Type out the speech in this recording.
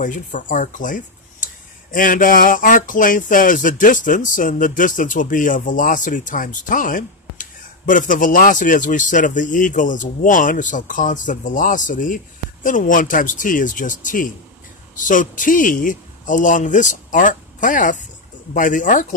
For arc length. And arc length is the distance, and the distance will be a velocity times time. But if the velocity, as we said, of the eagle is 1, so constant velocity, then 1 times t is just t. So t along this arc path by the arc